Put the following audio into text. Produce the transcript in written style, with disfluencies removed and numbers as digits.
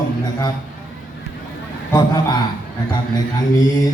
นะครับ ทอดผ้าป่านะครับในครั้งนี้